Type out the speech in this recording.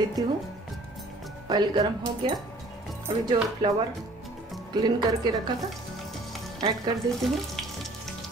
देती हूँ। ऑयल गर्म हो गया। अभी जो फ्लावर क्लीन करके रखा था ऐड कर देती हूँ।